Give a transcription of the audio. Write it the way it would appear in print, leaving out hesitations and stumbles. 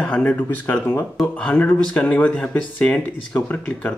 100 rupees कर दूंगा। तो 100 रुपीज करने के बाद यहाँ पे सेंड इसके ऊपर क्लिक कर।